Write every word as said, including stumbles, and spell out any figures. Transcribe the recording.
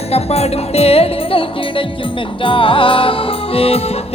கப்படும் தேடுங்கள் கிடைக்கும் என்றார். இயேசு.